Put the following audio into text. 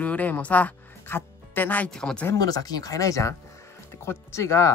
ルーレイもさ、買ってないっていうかもう全部の作品買えないじゃん。で、こっちが、